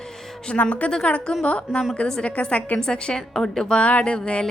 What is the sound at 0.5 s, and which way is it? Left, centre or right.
A woman's voice, left.